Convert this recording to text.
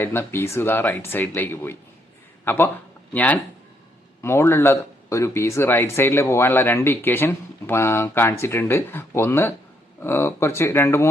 Piece ഇതാ right സൈഡിലേക്ക് പോയി. അപ്പോൾ ഞാൻ മുകളിലുള്ള ഒരു പീസ് റൈറ്റ് സൈഡിൽ പോകാനുള്ള രണ്ട് ഇക്വേഷൻ കാണിച്ചിട്ടുണ്ട്. ഒന്ന് കുറച്ച് രണ്ട് മൂന്ന്.